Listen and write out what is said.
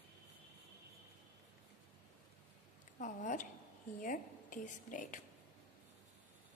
Or here this braid.